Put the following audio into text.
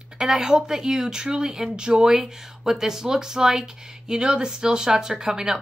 And I hope that you truly enjoy what this looks like. You know the still shots are coming up.